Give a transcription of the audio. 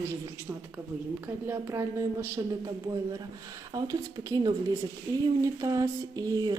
Дуже зручна така виїмка для пральної машини та бойлера. А отут спокійно влізить і унітаз, і